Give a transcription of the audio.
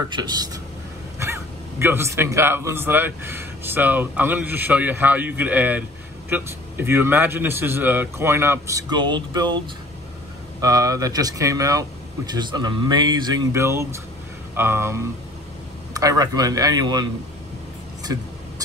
Purchased Ghosts and Goblins today. So I'm going to just show you how you could add, just if you imagine this is a CoinOps Gold build that just came out, which is an amazing build. I recommend anyone to